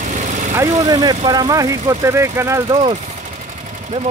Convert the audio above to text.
Ayúdeme para Mágico TV Canal 2.